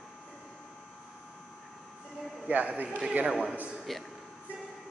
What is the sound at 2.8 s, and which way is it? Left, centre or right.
Speech, centre.